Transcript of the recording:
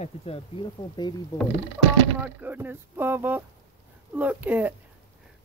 It's a beautiful baby boy. Oh my goodness, Bubba. Look at.